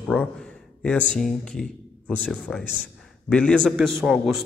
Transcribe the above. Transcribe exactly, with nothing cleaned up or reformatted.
Pro, é assim que você faz. Beleza, pessoal? Gostou?